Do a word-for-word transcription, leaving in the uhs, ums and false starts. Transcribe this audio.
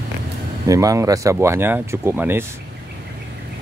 Memang rasa buahnya cukup manis.